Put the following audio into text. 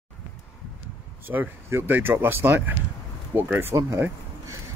So, the update dropped last night. What great fun, eh?